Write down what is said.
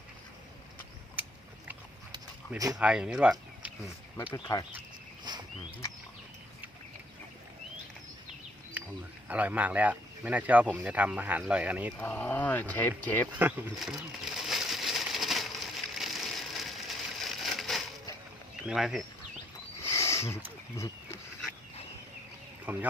มีพริกไทยอย่างนี้ด้วย เม็ดพริกไทย อร่อยมากเลยอะไม่น่าเชื่อว่าผมจะทำอาหารอร่อยขนาดนี้ อ๋อเชฟเชฟ นี่ไหมพี่ ผมชอบ